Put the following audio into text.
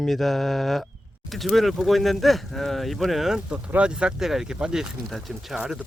입니다. 주변을 보고 있는데 이번에는 또 도라지 싹대가 이렇게 빠져 있습니다. 지금 저 아래도.